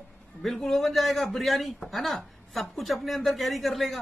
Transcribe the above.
बिल्कुल वो बन जाएगा बिरयानी, है ना, सब कुछ अपने अंदर कैरी कर लेगा।